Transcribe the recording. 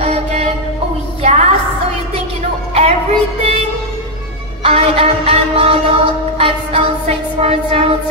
Okay. Oh yeah, so you think you know everything? I am a model XL640.